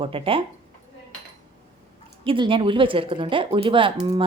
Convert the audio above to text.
പൊട്ടട്ടെ. ഇതിൽ ഞാൻ ഉലുവ ചേർക്കുന്നുണ്ട്. ഉലുവ.